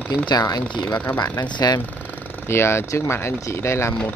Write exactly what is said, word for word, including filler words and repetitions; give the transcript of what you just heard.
Kính chào anh chị và các bạn đang xem. Thì uh, trước mặt anh chị đây là một.